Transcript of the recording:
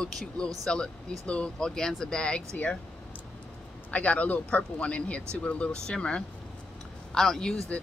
Cute little these little organza bags here. I got a little purple one in here too with a little shimmer. I don't use it.